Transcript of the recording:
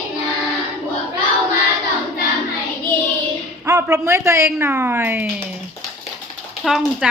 งามพวกเรามาต้องจำให้ดี อ๋อปรบมือให้ตัวเองหน่อย ท่องจ